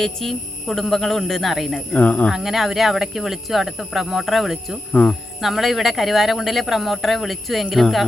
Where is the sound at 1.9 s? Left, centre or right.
Centre.